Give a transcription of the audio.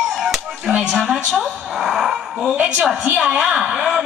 મજામાં છો? એ ચોથી આયા.